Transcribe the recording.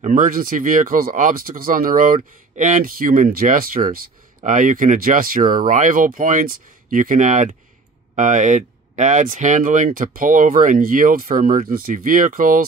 emergency vehicles, obstacles on the road, and human gestures. You can adjust your arrival points. You can add, it adds handling to pull over and yield for emergency vehicles.